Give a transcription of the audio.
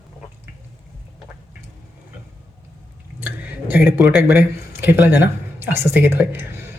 যাক, এটা পুরোটা একবারে খেয়ে ফেলা যায় না, আস্তে আস্তে খেতে হয়।